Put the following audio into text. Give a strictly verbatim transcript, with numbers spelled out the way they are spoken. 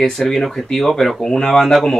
Ser bien objetivo, pero con una banda como